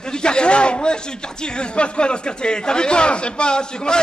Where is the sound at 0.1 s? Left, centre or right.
Left.